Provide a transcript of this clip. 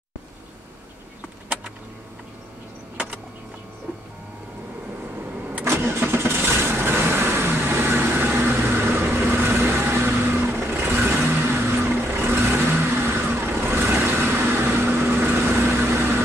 (no speech)